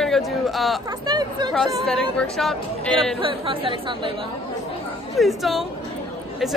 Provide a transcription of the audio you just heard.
We're gonna go do a prosthetic workshop and put prosthetics on Layla. Please don't. It's